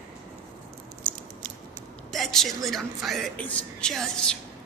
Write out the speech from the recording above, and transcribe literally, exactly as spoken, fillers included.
That shit lit on fire is just.